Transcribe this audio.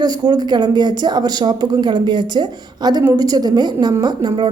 ஸ்கூலுக்கு கிளம்பியாச்சு, அவர் ஷாப்புக்கும் கிளம்பியாச்சு. அது முடித்ததுமே நம்மளோட.